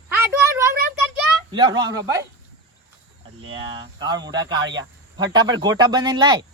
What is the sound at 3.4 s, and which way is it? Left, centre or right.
Speech, centre.